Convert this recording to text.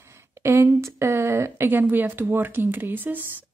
And again we have to work increases.